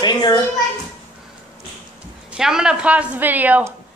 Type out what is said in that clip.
Finger. Here, I'm going to pause the video.